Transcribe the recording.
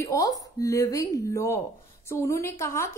Of living law. So उन्होंने कहा कि